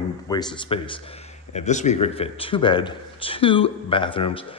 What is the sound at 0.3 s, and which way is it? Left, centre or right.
Speech, centre.